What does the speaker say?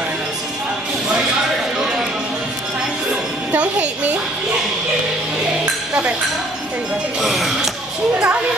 Don't hate me. Go, babe. There you go. She got me.